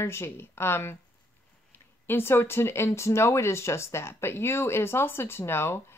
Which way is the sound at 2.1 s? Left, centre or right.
Left.